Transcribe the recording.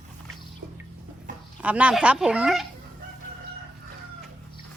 อาบน้ำสระผม